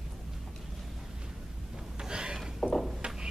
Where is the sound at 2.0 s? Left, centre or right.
Right.